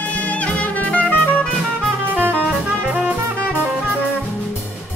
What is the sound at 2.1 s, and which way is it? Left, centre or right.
Music, right.